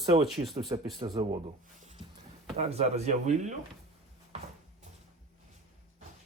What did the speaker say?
Все очистився після заводу. Так, зараз я виллю.